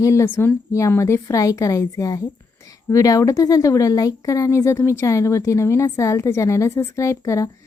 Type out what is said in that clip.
हे लसूण यामध्ये फ्राय करायचे आहे. व्हिडिओ आवडत असेल तर व्हिडिओ लाईक करा आणि जर तुम्ही चॅनलवरती नवीन असाल तर चॅनलला सबस्क्राईब करा.